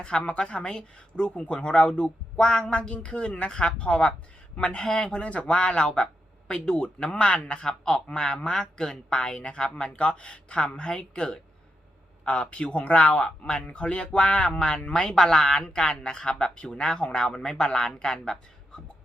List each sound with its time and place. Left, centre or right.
0.0 s a man's voice: left
4.8 s a man's voice: centre
5.0 s a man's voice: left
8.6 s a man's voice: centre
9.0 s a man's voice: left